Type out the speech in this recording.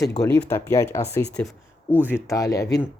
Голів та 5 асистів у Віталія. Він